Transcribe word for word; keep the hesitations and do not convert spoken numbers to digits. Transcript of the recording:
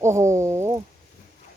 โอ้โห